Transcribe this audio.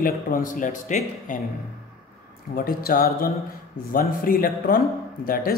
Electrons, let's take n. What is charge on one free electron? That is